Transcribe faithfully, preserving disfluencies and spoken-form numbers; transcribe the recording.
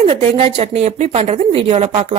இந்த தேங்காய் சட்னி எப்படி பண்றதுன்னு வீடியோல பார்க்கலாம்.